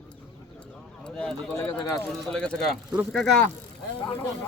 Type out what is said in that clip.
সূর্য চলে গেছে গা, সূর্য চলে গেছে গা। সুরজ কাকা।